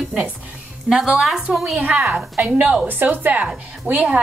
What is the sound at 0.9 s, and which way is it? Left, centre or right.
Speech, centre.